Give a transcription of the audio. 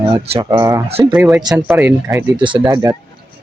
At saka, siyempre white sand pa rin kahit dito sa dagat.